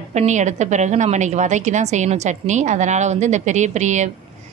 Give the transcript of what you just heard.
பண்ணி எடுத்த பிறகு நம்ம இன்றைக்கி வதக்கி தான் செய்யணும் சட்னி. அதனால் வந்து இந்த பெரிய பெரிய